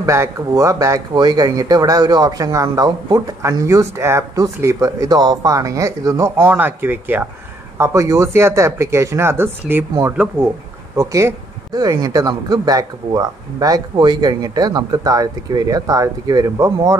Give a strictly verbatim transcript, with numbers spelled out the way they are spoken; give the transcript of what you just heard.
Back പോവുക. Back പോയി കഴിഞ്ഞിട്ട് ഇവിടെ ഒരു ഓപ്ഷൻ കാണുന്നുണ്ടാവും, put unused app to sleep. ഇത് ഓഫ് ആണെങ്കിൽ ഇതൊന്ന് ഓൺ ആക്കി വെക്കുക. അപ്പോൾ യൂസ് ചെയ്യാത്ത ആപ്ലിക്കേഷന് അത് സ്ലീപ്പ് മോഡിൽ പോവും. ഓക്കെ, ഇത് കഴിഞ്ഞിട്ട് നമുക്ക് ബാക്ക് പോവുക. ബാക്ക് പോയി കഴിഞ്ഞിട്ട് നമുക്ക് താഴത്തേക്ക് വരിക. താഴത്തേക്ക് വരുമ്പോൾ മോർ.